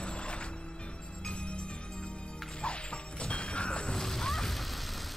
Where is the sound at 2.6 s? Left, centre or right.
Left.